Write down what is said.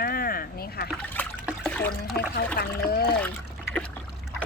นี่ค่ะ คนให้เข้ากันเลย